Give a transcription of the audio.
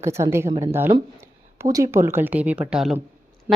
சந்தேகம் இருந்தாலும், பூஜை பொருட்கள் தேவைப்பட்டாலும்.